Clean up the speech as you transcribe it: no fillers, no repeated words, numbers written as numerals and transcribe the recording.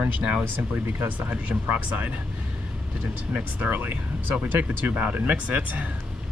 Orange now is simply because the hydrogen peroxide didn't mix thoroughly. So if we take the tube out and mix it,